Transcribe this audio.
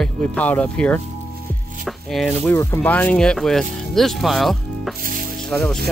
We piled up here, and we were combining it with this pile, which I know was